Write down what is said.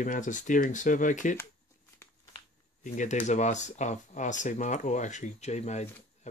Mounted steering servo kit. You can get these off RC Mart or actually Gmade.